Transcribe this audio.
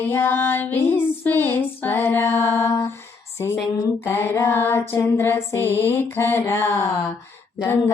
Visweswara Shankara Chandrasekhara.